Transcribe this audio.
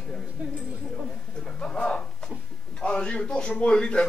Aha. Aangezien we toch zo'n mooi lied hebben.